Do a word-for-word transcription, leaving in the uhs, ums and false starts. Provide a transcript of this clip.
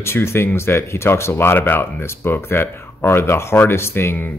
Two things that he talks a lot about in this book that are the hardest thing.